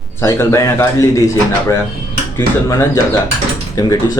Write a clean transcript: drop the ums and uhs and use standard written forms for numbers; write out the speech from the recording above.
Cycle બાઈને કાઢી લીધી છે અને આપણે ટ્યુશનમાં નથી જતા, કેમ કે ટ્યુશન.